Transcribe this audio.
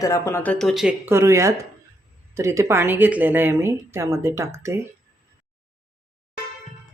तर आपण आता तो चेक करूयात. तर इथे पाणी घेतलेलं आहे मी, त्यामध्ये टाकते.